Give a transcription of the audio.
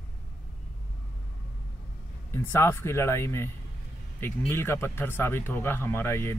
इंसाफ की लड़ाई में एक मील का पत्थर साबित होगा हमारा ये।